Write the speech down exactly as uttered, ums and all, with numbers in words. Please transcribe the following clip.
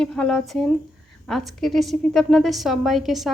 ভালো আছেন। আজকের রেসিপিতে আপনাদের সবাইকে।